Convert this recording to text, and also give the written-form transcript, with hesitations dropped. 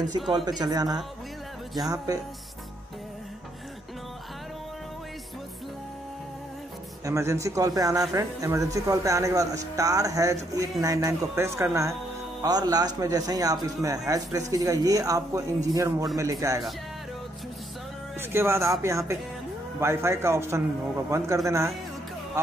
Emergency call पे चले आना है। यहाँ पे इमरजेंसी कॉल पे आना है friend. Emergency call पे आने के बाद *#899 को प्रेस करना है और लास्ट में जैसे ही आप इसमें हैश प्रेस कीजिएगा ये आपको इंजीनियर मोड में लेके आएगा। उसके बाद आप यहाँ पे वाईफाई का ऑप्शन होगा बंद कर देना है।